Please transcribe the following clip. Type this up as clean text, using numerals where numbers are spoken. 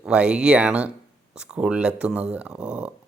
വൈകിയാണ് സ്കൂളിലെത്തുന്നത്. അപ്പോൾ.